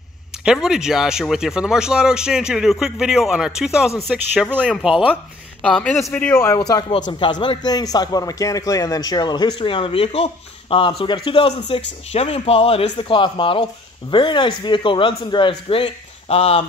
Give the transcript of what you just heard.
Hey everybody, Josh here with you from the Marshall Auto Exchange. Going to do a quick video on our 2006 Chevrolet Impala. In this video, I will talk about some cosmetic things, talk about it mechanically, and then share a little history on the vehicle. So we got a 2006 Chevy Impala. It is the cloth model. Very nice vehicle, runs and drives great.